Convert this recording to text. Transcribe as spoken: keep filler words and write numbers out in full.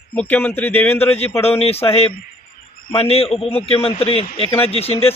मुख्यमंत्री देवेंद्रजी फडणवीस साहेब, माननीय उपमुख्यमंत्री एकनाथजी शिंदे.